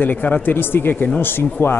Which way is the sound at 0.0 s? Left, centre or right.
Left.